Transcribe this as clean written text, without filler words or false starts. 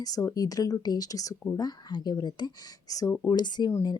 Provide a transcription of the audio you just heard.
So ಇದರಲ್ಲೂ taste ಕೂಡ ಹಾಗೆ ಬರುತ್ತೆ. ಸೊ ಹುಣಸೆ.